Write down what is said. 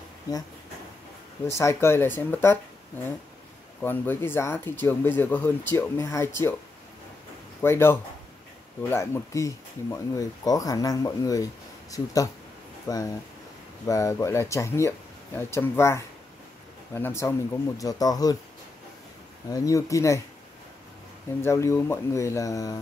Nhé. Với sai cây là sẽ mất tất. Đấy. Còn với cái giá thị trường bây giờ có hơn triệu mới 2 triệu quay đầu đổ lại một kỳ thì mọi người có khả năng mọi người sưu tập và gọi là trải nghiệm chăm va, và năm sau mình có một giò to hơn. Như kỳ này em giao lưu với mọi người là.